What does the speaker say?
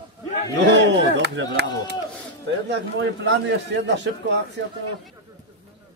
No, dobrze, brawo. To jednak moje plany, jeszcze jedna szybka akcja to.